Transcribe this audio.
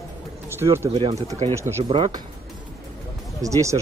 Четвертый вариант — это, конечно же, брак. Здесь